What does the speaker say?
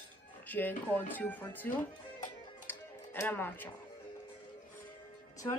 J. Cole 2 for 2, and a Machop.